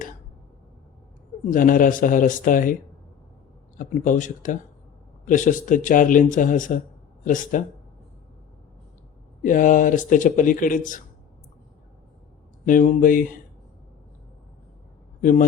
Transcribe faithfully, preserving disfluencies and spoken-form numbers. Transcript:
जाणारा असा हा रस्ता आहे. आपण पाहू शकता, प्रशस्त चार लेनचा हा असा रस्ता. या रस्त्याच्या पलीकडेच नवी मुंबई विमान.